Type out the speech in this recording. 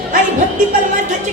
आणि भक्ती परमार्थाचे.